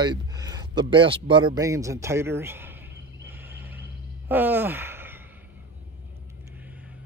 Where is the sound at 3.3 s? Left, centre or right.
Centre.